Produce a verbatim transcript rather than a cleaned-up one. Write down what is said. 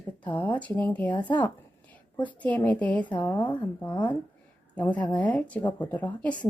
부터 진행되어서 포스티엠에 대해서 한번 영상을 찍어 보도록 하겠습니다.